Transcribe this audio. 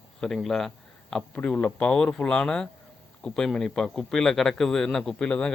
சரிங்களா? அப்படி உள்ள பவர்ஃபுல்லான குப்பை மேனிப்பா. குப்பையில் கிடக்குது என்ன, குப்பையில் தான்.